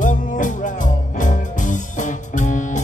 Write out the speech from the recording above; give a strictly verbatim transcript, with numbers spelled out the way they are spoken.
Run around.